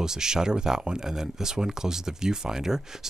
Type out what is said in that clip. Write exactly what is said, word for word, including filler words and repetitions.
Close the shutter with that one, and then this one closes the viewfinder. So